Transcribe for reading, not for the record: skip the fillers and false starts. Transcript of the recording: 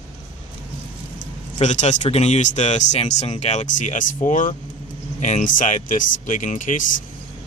For the test, we're going to use the Samsung Galaxy S4 inside this Spigen case.